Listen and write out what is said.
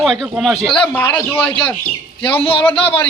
હોય કે કોમાશે. એટલે મારે જોવાય કે ત્યાં હું આલો ના પાડી.